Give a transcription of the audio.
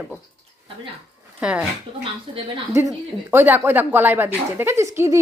খাবে না? হ্যাঁ। তোকে মাংস দেবে না? দিদি, ওই দেখ, ওই দেখ, গলায় বা দিচ্ছে, দেখেছিস কি?